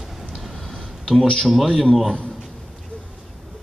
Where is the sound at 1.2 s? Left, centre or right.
Left.